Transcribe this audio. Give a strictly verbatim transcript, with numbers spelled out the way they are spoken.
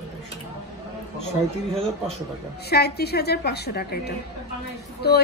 সাঁইত্রিশ হাজার পাঁচশো টাকা। সাঁইত্রিশ হাজার পাঁচশো টাকা এটা। তো।